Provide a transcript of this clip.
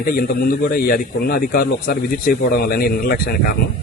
అంటే ఇంత ముందు కూడా ఈ ఉన్న అధికారులు ఒకసారి విజిట్ చేయకపోవడం వల్ల ఈ నిర్లక్ష్యానికి కారణం.